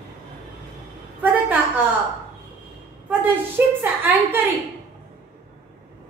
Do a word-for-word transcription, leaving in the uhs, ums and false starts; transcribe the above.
For the, uh, for the ship's anchoring.